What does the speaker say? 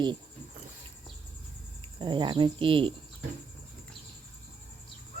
อยากเมื่อกี้